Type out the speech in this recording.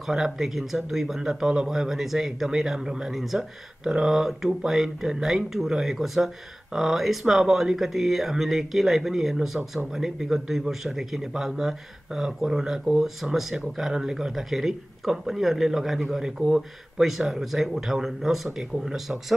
खराब देखिन्छ। 2 भन्दा तल भयो भने चाहिँ एकदमै राम्रो मानिन्छ, तर 2.92 रहेको छ। यसमा अब अलिकति हामीले केलाई पनि हेर्न सक्छौँ भने विगत 2 वर्षदेखि नेपालमा कोरोनाको समस्याको कारणले गर्दाखेरि कम्पनीहरूले लगानी गरेको पैसाहरू चाहिँ उठाउन नसकेको हुन सक्छ।